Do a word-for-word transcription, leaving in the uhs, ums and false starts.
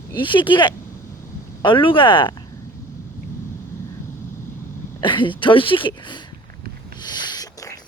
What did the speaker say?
이 새끼가 얼루가 저 새끼.